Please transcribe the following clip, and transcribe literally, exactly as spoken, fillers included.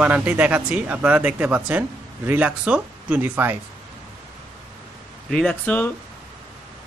বানানটি দেখাচ্ছি, আপনারা দেখতে পাচ্ছেন Relaxo twenty five. Relaxo.